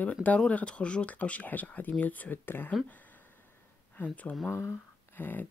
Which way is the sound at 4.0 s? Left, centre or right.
Left.